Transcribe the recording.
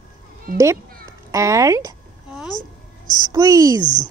Dip and squeeze.